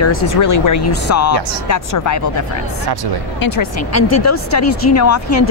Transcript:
Is really where you saw that survival difference. Absolutely. Interesting. And did those studies, do you know offhand,